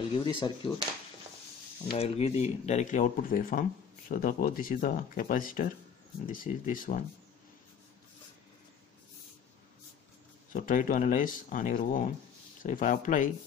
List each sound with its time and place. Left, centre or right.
0.2 s speech: left
1.9 s speech: left
10.5 s speech: left